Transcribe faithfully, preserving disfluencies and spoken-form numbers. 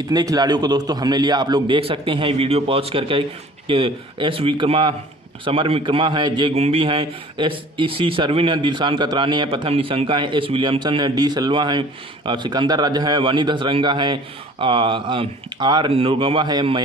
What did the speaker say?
इतने खिलाड़ियों को दोस्तों हमने लिया। आप लोग देख सकते हैं वीडियो पॉज करके कि एस विक्रमा, समर विक्रमा है, जे गुम्बी है, एस सी सर्विन है, दिलशान कतराने है, प्रथम निशंका है, एस विलियमसन है, डी सलवा है, सिकंदर राजा है, वानी दसरंगा है, आर नुगवा है।